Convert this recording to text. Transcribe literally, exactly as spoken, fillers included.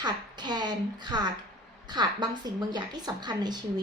ขาดแคลนขาดขาดบางสิ่งบางอย่างที่สำคัญในชีวิต